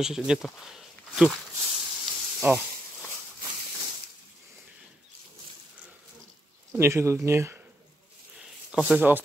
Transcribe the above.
Nie to. Tu. O. Nie się to dnie. Kosa jest ostra.